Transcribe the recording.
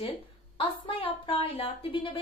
Asma yaprağıyla dibini.